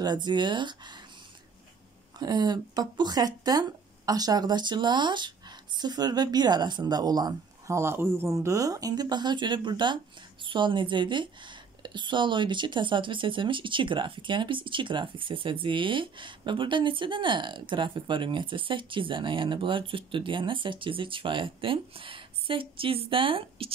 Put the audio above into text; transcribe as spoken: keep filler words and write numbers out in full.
Bax, bu xəttdən aşağıdakılar sıfır və bir arasında olan hala uyğundur. İndi baxaq görə burada sual necə idi? Sual o idi ki, təsadüfi seçilmiş iki qrafik. Yəni biz iki qrafik seçəcəyik və burada neçə dənə qrafik var ümumiyyətcə? səkkiz dənə. Yəni bunlar cütdür deyənə səkkizi kifayətdir. səkkizdən